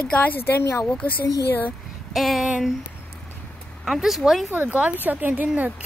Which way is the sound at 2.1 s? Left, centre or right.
Centre.